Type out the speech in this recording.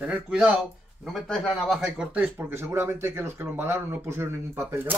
Tener cuidado, no metáis la navaja y cortéis, porque seguramente que los que lo embalaron no pusieron ningún papel debajo.